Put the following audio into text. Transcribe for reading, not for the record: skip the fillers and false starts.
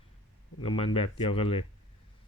น้ำมันแบบเดียวกันเลย